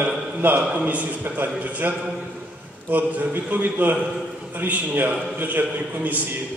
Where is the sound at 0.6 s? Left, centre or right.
Right.